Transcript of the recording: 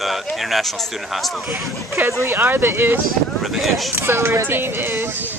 International Student Hostel. Because we are the ish. We're the ish. So we're Team Ish.